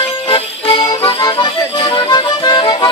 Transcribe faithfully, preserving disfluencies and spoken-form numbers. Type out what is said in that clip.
(no speech)